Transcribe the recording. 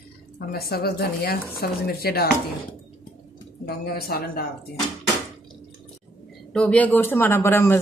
अब मैं सब्ज़ धनिया, सब्ज़ मिर्चें डालती हूँ, डोंगे में सालन डालती हूँ। लोबिया गोश्त हमारा बड़ा।